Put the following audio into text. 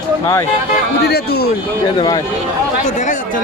ভাই। কুটি রে তুই? এই যে ভাই। তো দেখা যাচ্ছে।